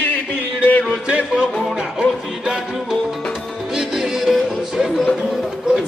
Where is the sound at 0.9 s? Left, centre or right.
Centre.